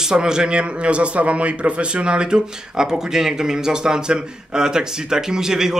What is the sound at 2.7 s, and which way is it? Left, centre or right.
A man's voice, centre.